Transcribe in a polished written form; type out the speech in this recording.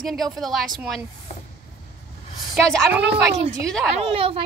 Gonna go for the last one. Guys, I don't know if I can do that. I don't know if I